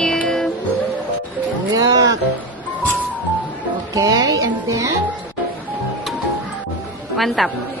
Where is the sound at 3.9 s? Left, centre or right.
Right.